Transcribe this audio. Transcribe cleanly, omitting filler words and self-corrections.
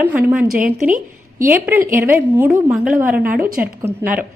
హనుమాన్ జయంతిని ఏప్రిల్ 23 మంగళవారం నాడు జరుపుకుంటున్నారు.